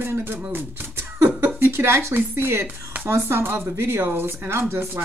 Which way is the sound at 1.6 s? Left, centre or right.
Right.